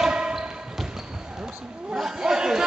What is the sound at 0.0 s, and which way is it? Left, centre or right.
Basketball bounce, right.